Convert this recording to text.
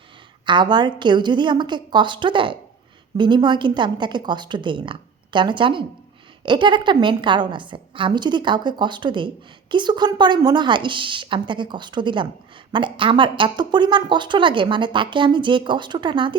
আবার কেউ যদি আমাকে কষ্ট দেয়, বিনিময়ে কিন্তু আমি তাকে কষ্ট দেই না। কেন জানেন? এটার একটা মেন কারণ আছে। আমি যদি কাউকে কষ্ট দেই, কিছুক্ষণ পরে মনে হয় ইস, আমি তাকে কষ্ট দিলাম, মানে আমার এত পরিমাণ কষ্ট লাগে, মানে তাকে আমি যে কষ্টটা না।